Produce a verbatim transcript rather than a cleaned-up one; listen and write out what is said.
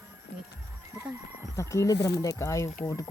Butang. Takilid ra man day kaayo ko.